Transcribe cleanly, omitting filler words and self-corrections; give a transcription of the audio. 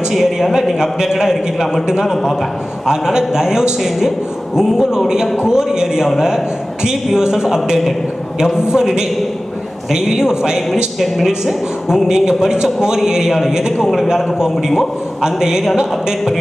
ஏரியாவில் நீங்கள் அப்டேட்டடாக இருக்கீங்களா மட்டும்தான் நான் பார்ப்பேன். அதனால் தயவு செஞ்சு உங்களுடைய கோர் ஏரியாவில் keep yourself updated every day. Daily ஒரு 5 மினிட்ஸ் 10 மினிட்ஸு நீங்கள் படித்த கோர் ஏரியாவில் எதுக்கு உங்களுக்கு வேலைக்கு போக முடியுமோ அந்த ஏரியாவில் அப்டேட் பண்ணி.